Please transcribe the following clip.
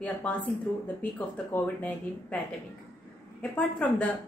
We are passing through the peak of the COVID-19 pandemic. Apart from the